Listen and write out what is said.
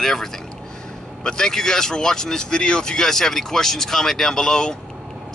Everything. But thank you guys for watching this video. If you guys have any questions, comment down below.